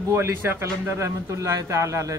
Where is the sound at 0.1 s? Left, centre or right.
Right.